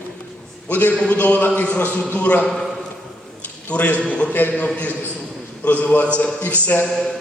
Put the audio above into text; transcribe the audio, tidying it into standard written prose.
Буде побудована інфраструктура туризму, готельного бізнесу розвиватися і все.